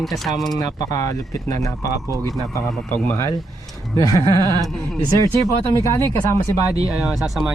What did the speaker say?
Kasamang napakalupit na, napakapugit, napakamapagmahal. Si Sir Chief Auto Mechanic kasama si Buddy, sasamahan.